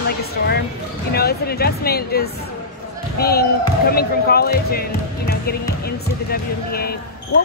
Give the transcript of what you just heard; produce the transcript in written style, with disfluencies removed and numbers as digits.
Like a storm. You know, it's an adjustment just coming from college and, you know, getting into the WNBA. What